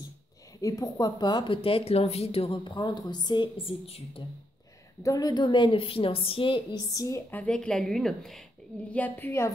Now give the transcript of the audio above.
Et pourquoi pas peut-être l'envie de reprendre ses études. Dans le domaine financier, ici, avec la Lune, il y a pu